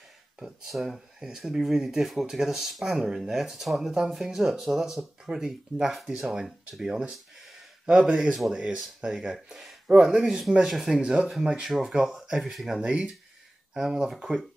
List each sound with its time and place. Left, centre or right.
0.7 s speech: centre
10.7 s speech: centre
11.0 s speech: centre
12.8 s speech: right
13.7 s speech: centre